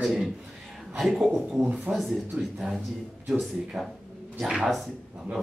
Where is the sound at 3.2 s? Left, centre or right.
Centre.